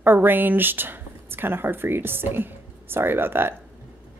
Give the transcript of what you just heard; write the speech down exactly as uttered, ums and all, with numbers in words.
arranged. It's kind of hard for you to see. Sorry about that.